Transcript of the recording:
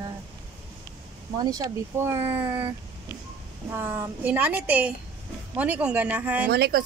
Mo ni siya before. Inanit eh. Mo ni kong ganahan. Mo ni ko.